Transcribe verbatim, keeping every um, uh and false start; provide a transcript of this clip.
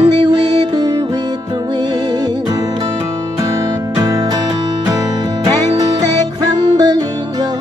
They wither with the wind, and they crumble in your